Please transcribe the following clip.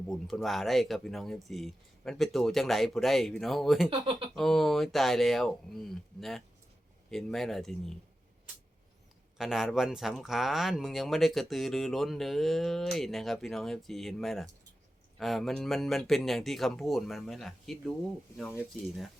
บุญเพิ่นว่าได้ครับพี่น้อง FC มันเป็นตัวจังไดผู้ใดพี่น้องเอ้ย โอ้ยตายแล้วนะ เห็นไหมล่ะทีนี้ ขนาดวันสำคัญมึงยังไม่ได้กระตือรือร้นเลยนะครับ พี่น้อง FC เห็นไหมล่ะ มันเป็นอย่างที่คำพูดมันไหมล่ะ คิดดูพี่น้อง FC นะ